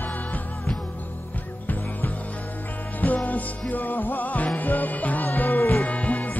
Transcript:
Trust your heart to follow.